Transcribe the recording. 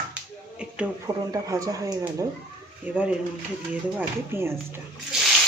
একটু ফোড়নটা ভাজা হয়ে গেল। এবার এর মধ্যে দিয়ে দেবো আগে পেঁয়াজটা।